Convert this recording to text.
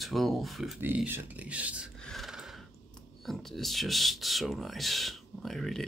12 with these at least. And it's just so nice. I really